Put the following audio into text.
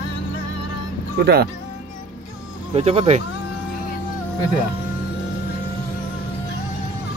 Sudah. Udah cepet deh. Wes ya.